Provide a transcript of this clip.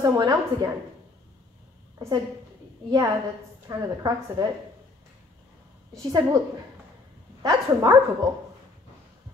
Someone else again. I said, yeah, that's kind of the crux of it. She said, well, that's remarkable.